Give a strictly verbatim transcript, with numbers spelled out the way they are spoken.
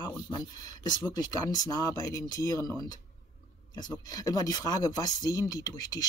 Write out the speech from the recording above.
Und man ist wirklich ganz nah bei den Tieren und das ist wirklich immer die Frage, was sehen die durch die